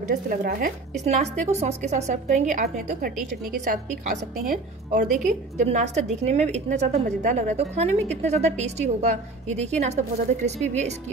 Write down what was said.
ज़बरदस्त लग रहा है। इस नाश्ते को सॉस के साथ सर्व करेंगे, आप नहीं तो खट्टी चटनी के साथ भी खा सकते हैं। और देखिए जब नाश्ता दिखने में भी इतना ज़्यादा मज़ेदार लग रहा है तो खाने में कितना ज़्यादा टेस्टी होगा। ये देखिए नाश्ता बहुत ज़्यादा क्रिस्पी भी है। इसकी।